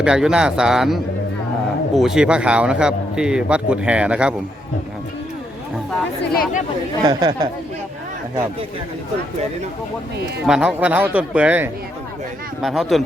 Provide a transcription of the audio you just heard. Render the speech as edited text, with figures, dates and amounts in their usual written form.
แบกอยู่หน้าศาล ปู่ชีพระขาวนะครับ ที่วัดกุดแห่นะครับผม นะครับ บ้านเฮาต้นเปื่อย บ้านเฮาต้น